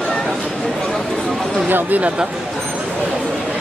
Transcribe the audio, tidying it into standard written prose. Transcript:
Regardez là-bas.